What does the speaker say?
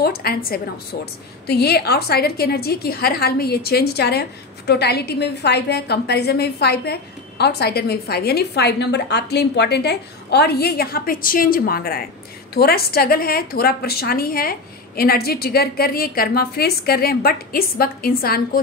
And seven of swords. तो ये outsider की एनर्जी है कि हर हाल में ये चेंज चाह रहे हैं। टोटलिटी में भी 5 है, कंपैरिजन में भी 5 है, आउटसाइडर में भी 5, यानी 5 नंबर आपके लिए इंपॉर्टेंट है। और ये यहाँ पे चेंज मांग रहा है। थोड़ा स्ट्रगल है, थोड़ा परेशानी है, एनर्जी ट्रिगर कर रही है, कर्मा फेस कर रहे हैं, बट इस वक्त इंसान को।